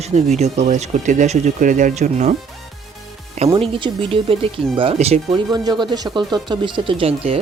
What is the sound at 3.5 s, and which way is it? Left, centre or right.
Speech, centre.